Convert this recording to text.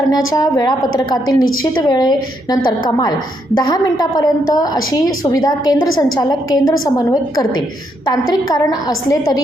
करण्याच्या वेळापत्रकातील निश्चित वेळेनंतर कमाल 10 मिनिटापर्यंत अशी सुविधा केंद्र संचालक, केंद्र समन्वयक करतील. तांत्रिक कारण असले तरी.